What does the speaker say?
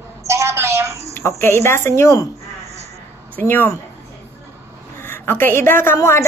Sehat, Mem. Oke, Ida senyum. Senyum. Oke, Ida, kamu ada